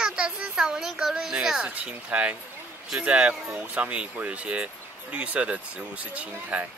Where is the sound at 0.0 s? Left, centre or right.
Centre.